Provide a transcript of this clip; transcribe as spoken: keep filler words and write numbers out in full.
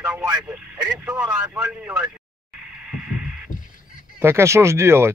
Давайте. Рессора отвалилась. Так а что ж делать?